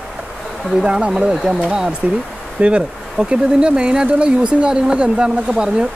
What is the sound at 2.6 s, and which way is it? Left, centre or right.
Speech, right.